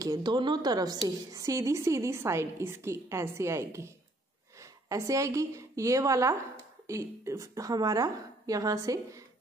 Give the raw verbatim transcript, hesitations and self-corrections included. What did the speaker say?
दोनों तरफ से सीधी सीधी साइड इसकी ऐसे आएगी, ऐसे आएगी। ये वाला हमारा यहाँ से।